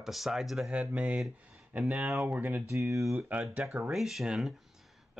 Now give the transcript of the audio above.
The sides of the head made, and now we're going to do a decoration.